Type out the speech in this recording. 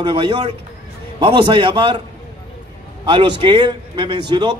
Nueva York. Vamos a llamar a los que él me mencionó.